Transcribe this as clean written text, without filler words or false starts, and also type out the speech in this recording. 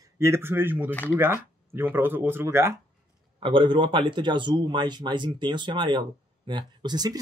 E aí depois quando eles mudam de lugar, eles vão para outro lugar, agora virou uma paleta de azul mais intenso e amarelo, né? Você sempre